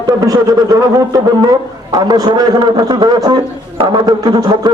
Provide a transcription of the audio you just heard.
একটা বিষয় যেটা জনগুরুত্বপূর্ণ, আমরা সবাই এখানে উপস্থিত হয়েছি। আমাদের কিছু ছাত্র।